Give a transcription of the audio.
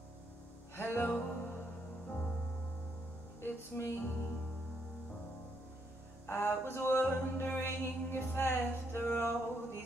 Hello, it's me. I was wondering if after all these